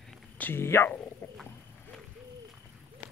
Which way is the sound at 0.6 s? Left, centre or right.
Left.